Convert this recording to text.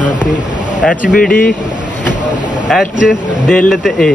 HBD H دل تے A۔